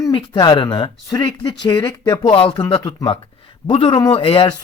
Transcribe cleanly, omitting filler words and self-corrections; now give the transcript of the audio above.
Miktarını sürekli çeyrek depo altında tutmak. Bu durumu eğer